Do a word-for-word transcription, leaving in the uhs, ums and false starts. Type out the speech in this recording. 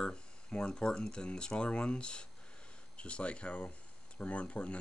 More important than the smaller ones, just like how we're more important than